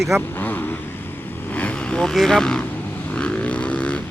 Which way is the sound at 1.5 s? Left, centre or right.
Centre.